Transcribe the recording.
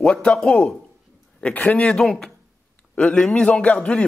واتقوه. Et craignez donc les mises en garde du livre.